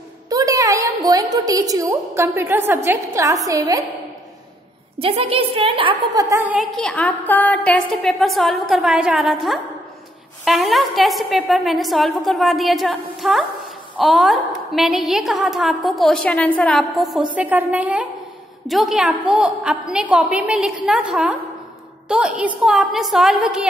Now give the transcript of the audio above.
Today I am going to teach you computer subject class 7। जैसा कि student आपको पता है कि आपका test paper solve करवाया जा रहा था। पहला टेस्ट पेपर मैंने सॉल्व करवा दिया था और मैंने ये कहा था आपको क्वेश्चन आंसर आपको खुद से करने हैं, जो कि आपको अपने कॉपी में लिखना था। तो इसको आपने सॉल्व किया।